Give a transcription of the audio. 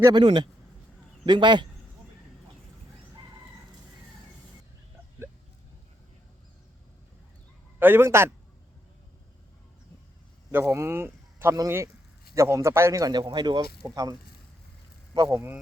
เรียกไปนู่นเลย ดึงไป เอออย่าเพิ่งตัด เดี๋ยวผมทำตรงนี้ เดี๋ยวผมจะไปตรงนี้ก่อน เดี๋ยวผมให้ดูว่าผมทำ ว่าผม